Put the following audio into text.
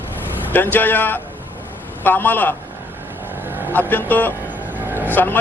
त्यांच्या या कामाला अत्यंत सन्मान.